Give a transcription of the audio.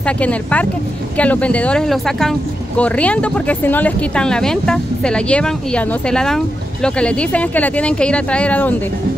Aquí en el parque, que a los vendedores los sacan corriendo porque si no les quitan la venta, se la llevan y ya no se la dan. Lo que les dicen es que la tienen que ir a traer ¿a dónde?